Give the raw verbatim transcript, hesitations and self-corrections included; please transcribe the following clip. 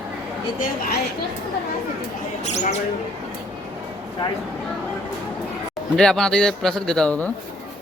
म्हणजे आपण आता इथे प्रसाद घेत आहोत.